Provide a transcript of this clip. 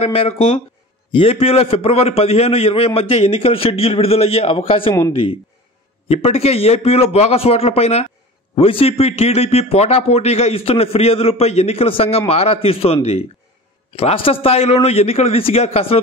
మేరకు ఏపీలో ఫిబ్రవరి 15, 20 మధ్య ఎన్నికల షెడ్యూల్ విడుదలయ్యే అవకాశం ఉంది. ఇప్పటికే ఏపీలో బోగస్ ఓట్లపైన వైసీపీ, టీడీపీ పోటాపోటీగా ఇస్తున్న ఫిర్యాదులపై ఎన్నికల సంఘం ఆరా తీస్తోంది. రాష్ట్ర స్థాయిలోనూ ఎన్నికల దిశగా కసరత్తు.